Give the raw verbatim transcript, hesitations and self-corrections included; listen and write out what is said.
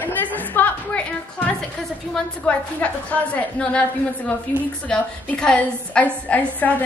And there's a spot for it in our closet because a few months ago I cleaned out the closet. No, not a few months ago, a few weeks ago, because I, I saw that.